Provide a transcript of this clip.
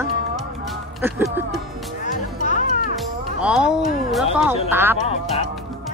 Ồ, nó có học tập.